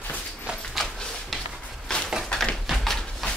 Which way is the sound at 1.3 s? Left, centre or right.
Centre.